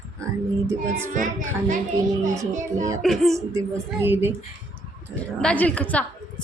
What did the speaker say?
आणि दिवसभर खाणे पिणे झोपणे यातच दिवस गेले. तर दाजील खचा.